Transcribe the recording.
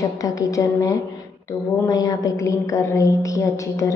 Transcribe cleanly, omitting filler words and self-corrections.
था किचन में, तो वो मैं यहाँ पे क्लीन कर रही थी अच्छी तरह।